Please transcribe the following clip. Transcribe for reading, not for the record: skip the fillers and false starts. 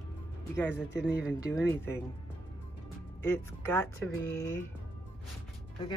You guys, it didn't even do anything. It's got to be, look at